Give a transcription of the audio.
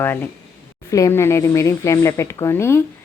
Flame అనేది medium ఫ్లేమ్లో పెట్టుకొని.